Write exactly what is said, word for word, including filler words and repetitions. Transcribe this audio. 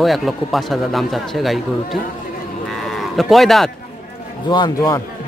এক লক্ষ পাঁচ হাজার দাম চাচ্ছে গাই গরুটি। এটা কয় দাঁত? জোয়ান জোয়ান।